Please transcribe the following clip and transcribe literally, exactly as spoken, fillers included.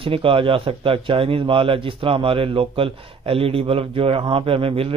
नहीं कहा जा सकता, चाइनीज़ माल है। जिस तरह हमारे local L E D bulb जो यहाँ पे हमें मिल रहे।